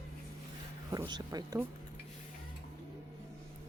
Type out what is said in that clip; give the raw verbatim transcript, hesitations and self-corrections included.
Хороше пальто.